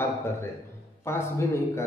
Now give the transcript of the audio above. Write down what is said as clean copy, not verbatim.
कर रहे, पास भी नहीं कर।